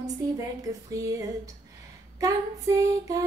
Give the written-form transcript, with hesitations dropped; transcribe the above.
Uns die Welt gefriert. Ganz egal.